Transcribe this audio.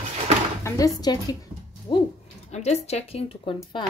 I'm just checking. Woo! I'm just checking to confirm.